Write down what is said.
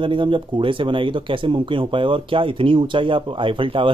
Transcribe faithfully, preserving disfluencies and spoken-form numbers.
निगम जब कूड़े से बनाएगी तो कैसे मुमकिन हो पाएगा? और क्या इतनी ऊंचाई आप एफिल टावर।